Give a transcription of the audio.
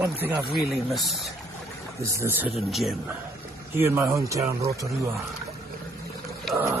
One thing I've really missed is this hidden gem here in my hometown, Rotorua.